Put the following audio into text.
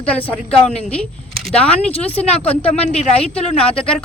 సరిగ్గా ఉండింది. దాన్ని చూసిన కొంతమంది రైతులు నా దగ్గరకు